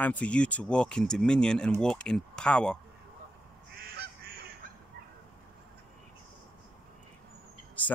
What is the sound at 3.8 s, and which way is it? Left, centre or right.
Goose, right.